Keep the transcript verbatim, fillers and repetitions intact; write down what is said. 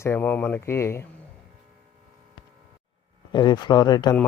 ఏమో మనకి ఇది ఫ్లోరైట్ అన్నమాట.